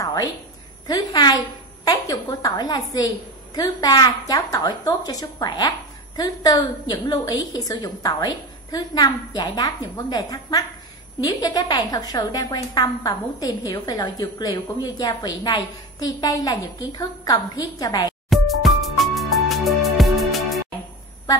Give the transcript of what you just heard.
Tỏi. Thứ hai, tác dụng của tỏi là gì? Thứ ba, cháo tỏi tốt cho sức khỏe. Thứ tư, những lưu ý khi sử dụng tỏi. Thứ năm, giải đáp những vấn đề thắc mắc. Nếu như các bạn thật sự đang quan tâm và muốn tìm hiểu về loại dược liệu cũng như gia vị này thì đây là những kiến thức cần thiết cho bạn. Và